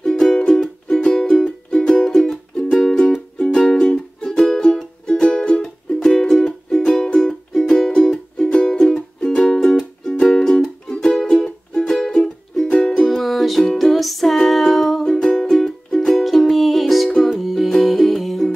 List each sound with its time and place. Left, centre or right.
0.0 s music: centre
7.2 s music: centre
13.0 s music: centre